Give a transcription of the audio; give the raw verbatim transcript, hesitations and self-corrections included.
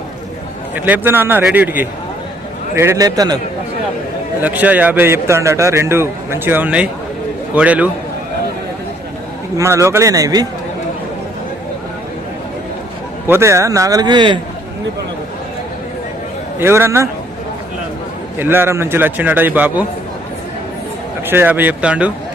ఎట్లా చెప్తున్నా అన్న రేటు వీటికి? రేట్ ఎట్లా చెప్తాను? లక్ష యాభై చెప్తాడట. రెండు మంచిగా ఉన్నాయి కోడెలు. మన లోకలేనా ఇవి? పోతాయా నాగలికి? ఏ ఊరన్నా? ఎల్లారం నుంచి వచ్చిండట ఈ బాబు. లక్ష యాభై చెప్తాండు.